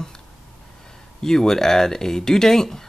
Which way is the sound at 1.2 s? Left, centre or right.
Centre.